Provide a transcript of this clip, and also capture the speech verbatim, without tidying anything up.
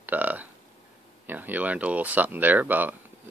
Uh, you know, you learned a little something there about